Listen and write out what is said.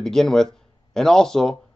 Begin with, and also